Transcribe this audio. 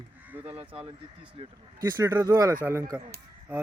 दुधाला चालन ती 30 लिटर. 30 लिटर दुधाला चालन का?